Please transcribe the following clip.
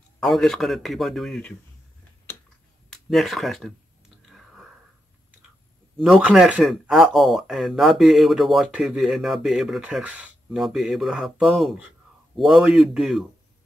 I'm just going to keep on doing YouTube. Next question. No connection at all, and not be able to watch TV, and not be able to text, not be able to have phones. What will you do?